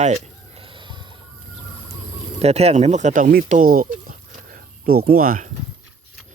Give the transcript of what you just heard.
แต่แท้งนี่มันก็ต้องมีโต ลูกงัว